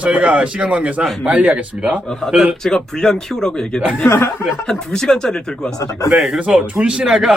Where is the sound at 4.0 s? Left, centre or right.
Left.